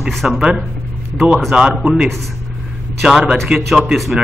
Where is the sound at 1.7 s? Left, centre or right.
Centre.